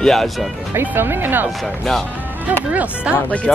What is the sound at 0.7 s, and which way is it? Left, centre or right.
Speech, right.